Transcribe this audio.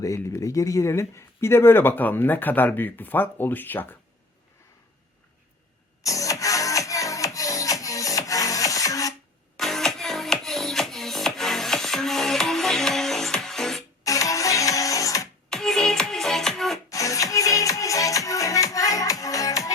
51'e geri gelelim. Bir de böyle bakalım ne kadar büyük bir fark oluşacak.